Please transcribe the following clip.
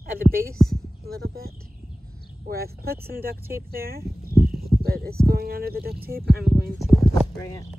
At the base, a little bit, where I've put some duct tape there, but it's going under the duct tape, I'm going to spray it.